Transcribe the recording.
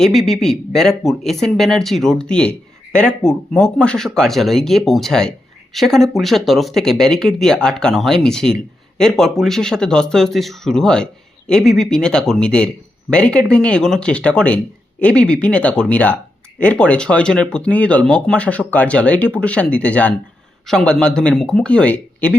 ABVP Barrackpore SN Banerjee road দিয়ে ব্যারাকপুর মহকুমা শাসক কার্যালয়ে গিয়ে পৌঁছায়। সেখানে পুলিশের তরফ থেকে ব্যারিকেড দিয়ে আটকানো হয় মিছিল। এরপর পুলিশের সাথে ধস্তাধস্তি শুরু হয় এবিভিপি নেতাকর্মীদের। ব্যারিকেড ভেঙে এগোনোর চেষ্টা করেন এবিভিপি নেতাকর্মীরা। এরপরে 6 জনের প্রতিনিধি দল মহকুমা শাসক কার্যালয়ে ডেপুটেশন দিতে যান। সংবাদ মাধ্যমের মুখোমুখি হয়ে।